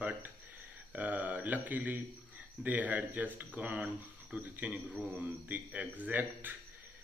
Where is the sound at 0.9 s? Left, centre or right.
Right.